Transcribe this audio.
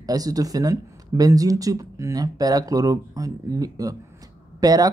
Acetophenone, benzene to